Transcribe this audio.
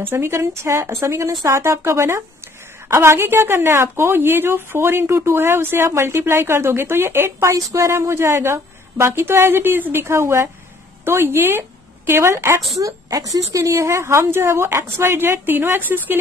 समीकरण 6, समीकरण 7 आपका बना। अब आगे क्या करना है आपको, ये जो 4 इंटू 2 है उसे आप मल्टीप्लाई कर दोगे तो ये 8 pi square M हो जाएगा, बाकी तो as it is लिखा हुआ है। तो ये केवल एक्स एक्सिस के लिए है, हम जो है वो x Y Z तीनों एक्सिस के लिए।